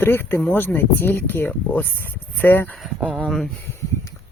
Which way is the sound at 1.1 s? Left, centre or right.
Left.